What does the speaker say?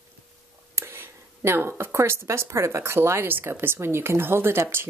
Now, of course, the best part of a kaleidoscope is when you can hold it up to